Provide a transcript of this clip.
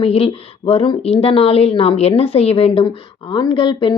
வரும் இந்த நாளில் நாம் என்ன செய்ய வேண்டும்? ஆண்கள் பெண்.